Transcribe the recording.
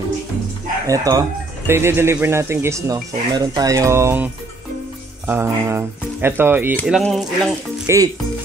Ito i-deliver natin guys, no. So meron tayong ito, ilang 8.